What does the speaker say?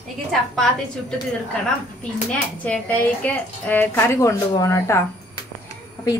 എനിക്ക് ചപ്പാത്തി ചുട്ട് തീർക്കണം. പിന്നെ ചേട്ടായിക്ക് കറി കൊണ്ടുപോകണം കേട്ടോ. അപ്പൊ.